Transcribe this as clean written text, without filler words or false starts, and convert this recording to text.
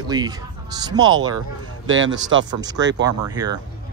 Smaller than the stuff from Scrape Armor here.